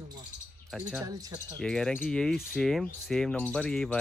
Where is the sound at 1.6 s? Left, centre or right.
Centre.